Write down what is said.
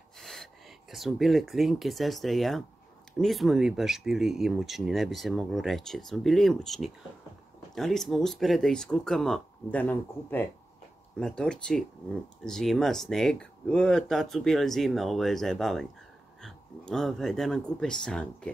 Kad smo bile klinke, sestra i ja, nismo mi baš bili imućni, ne bi se moglo reći, smo bili imućni. Ali smo uspele da iskukamo da nam kupe matorci, zima, sneg, tad su bile zime, ovo je zajebavanje, da nam kupe sanke.